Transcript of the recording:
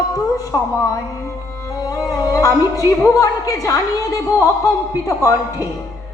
সময়। আমি ত্রিভুবনকে জানিয়ে দেব অকম্পিত কণ্ঠে।